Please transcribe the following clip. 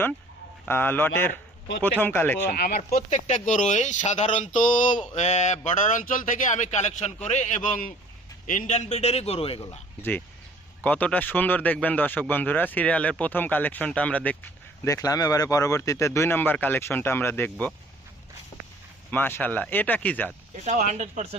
লটের প্রথম কালেকশন। আমার প্রত্যেকটা গরুই সাধারণত বর্ডার অঞ্চল থেকে আমি কালেকশন করি এবং ইন্ডিয়ান ব্রিডেরই গরু এগুলা। জি, কতটা সুন্দর দেখবেন দর্শক বন্ধুরা। সিরিয়ালের প্রথম কালেকশনটা আমরা দেখলাম, এবারে পরবর্তীতে 2 নম্বর কালেকশনটা আমরা দেখব। মাশাআল্লাহ, এটা কি জাত? এটাও 100%